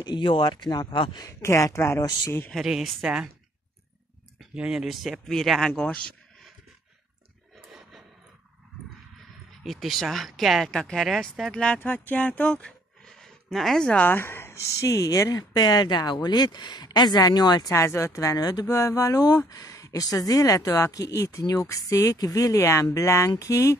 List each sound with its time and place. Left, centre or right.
0.0 s speech: left
0.8 s speech: left
1.2 s speech: left
2.5 s speech: centre
4.6 s speech: centre
5.8 s a sound: centre
9.6 s speech: centre
11.5 s speech: centre
13.0 s a sound: centre
14.0 s speech: left
17.7 s speech: left
18.4 s speech: left
22.6 s speech: left